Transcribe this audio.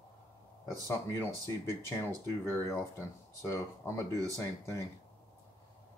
That's something you don't see big channels do very often. So I'm gonna do the same thing.